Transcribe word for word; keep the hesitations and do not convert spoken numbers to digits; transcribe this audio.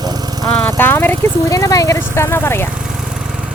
ആ, താമരയ്ക്ക് സൂര്യനെ ഭയങ്കര ഇഷ്ടാന്നാ പറയാ.